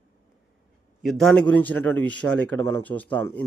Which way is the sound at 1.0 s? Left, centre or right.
Centre.